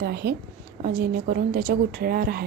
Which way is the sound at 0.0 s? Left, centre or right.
Right.